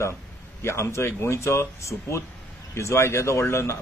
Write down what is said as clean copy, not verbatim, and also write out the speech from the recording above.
की आमचो एक गोंयचो सुपूत की जो आयज येदो व्हडलो.